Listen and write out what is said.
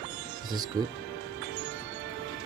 This is good.